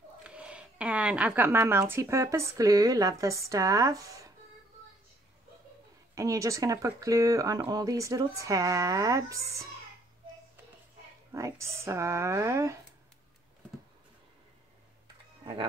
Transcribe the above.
And I've got my multi-purpose glue. Love this stuff. And you're just going to put glue on all these little tabs, like so. I got